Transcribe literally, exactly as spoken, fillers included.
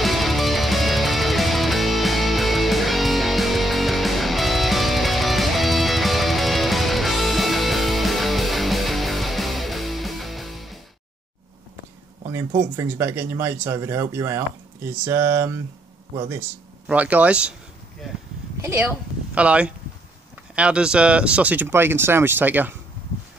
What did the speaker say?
One of the important things about getting your mates over to help you out is, um, well, this. Right, guys. Yeah. Hello. Hello. How does a sausage and bacon sandwich take you?